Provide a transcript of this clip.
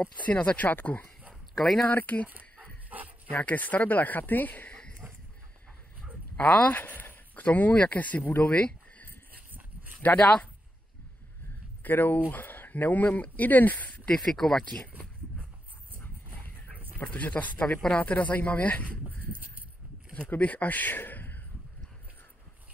Obci na začátku klejnárky, nějaké starobylé chaty a k tomu jakési budovy. Dada, kterou neumím identifikovat, protože ta vypadá teda zajímavě. Řekl bych až.